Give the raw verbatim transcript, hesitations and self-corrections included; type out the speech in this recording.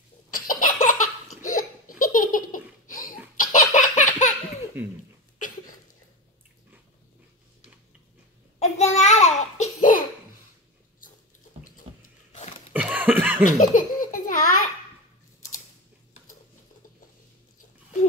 What's the matter? It's hot.